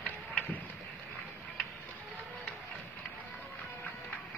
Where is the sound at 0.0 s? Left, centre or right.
Centre.